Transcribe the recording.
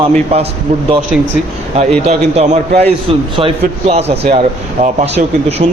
আমি 5 ফুট 10 ইঞ্চি, এটা কিন্তু আমার প্রায় 6 ফিট প্লাস আছে। আর পাশেও কিন্তু সুন্দর।